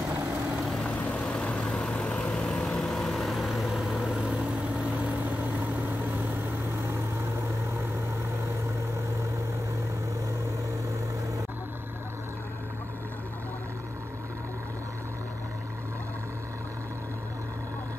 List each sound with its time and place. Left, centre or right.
0.8 s vehicle: centre